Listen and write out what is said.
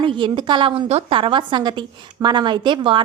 ఎందుకు అలా ఉందో తర్వాత సంగతి. మనమైతే.